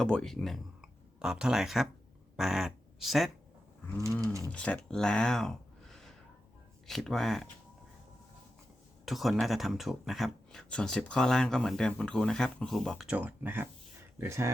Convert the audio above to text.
บวกอีก 1 ตอบเท่าไหร่ครับ 8 เซต เสร็จแล้ว คิดว่า ทุกคนน่าจะทำถูกนะครับ ส่วน 10 ข้อล่างก็เหมือนเดิมคุณครูนะครับ คุณครูบอกโจทย์นะครับ หรือถ้า